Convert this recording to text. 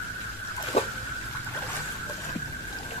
(no speech)